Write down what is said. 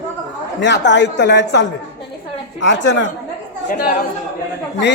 मी आता आयुक्तालयात चाललोय. अर्चना, मी.